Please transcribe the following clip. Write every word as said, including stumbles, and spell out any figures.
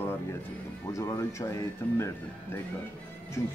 Getirdim. Hocalara üç ay eğitim verdim tekrar. Çünkü